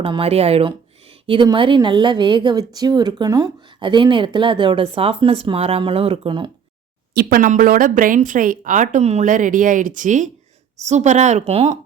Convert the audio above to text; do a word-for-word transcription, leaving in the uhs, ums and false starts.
மாதிரி ஆகிடும். இது மாதிரி நல்லா வேக வச்சும் இருக்கணும், அதே நேரத்தில் அதோட சாஃப்ட்னஸ் மாறாமலும் இருக்கணும். இப்போ நம்மளோட பிரெயின் ஃப்ரை ஆட்டு மூளை ரெடி ஆயிடுச்சு. சூப்பராக இருக்கும்.